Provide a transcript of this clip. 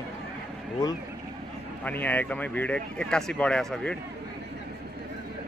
हुल। अनि यहाँ एकदमै भिड, 81 बढेको छ भिड।